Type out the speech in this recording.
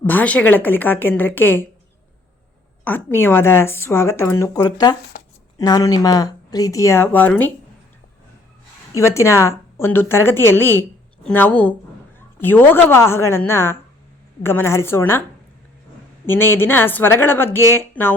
ಭಾಷೆಗಳ ಕಲಿಕಾ ಕೇಂದ್ರಕ್ಕೆ ಆತ್ಮೀಯವಾದ ಸ್ವಾಗತವನ್ನು ಕೋರುತ್ತಾ ನಾನು ನಿಮ್ಮ ಪ್ರೀತಿಯ ವಾರುಣಿ. ಇವತ್ತಿನ ಒಂದು ತರಗತಿಯಲ್ಲಿ ನಾವು ಯೋಗವಾಹಗಳನ್ನು ಗಮನಹರಿಸೋಣ. ನಿನ್ನೆಯ ದಿನ ಸ್ವರಗಳ ಬಗ್ಗೆ ನಾವು.